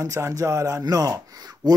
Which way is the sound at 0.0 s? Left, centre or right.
Right.